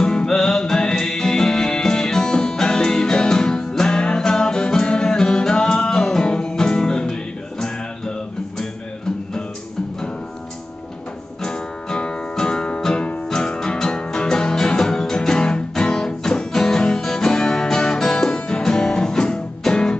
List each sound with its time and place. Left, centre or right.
0.0 s music: centre
11.4 s music: left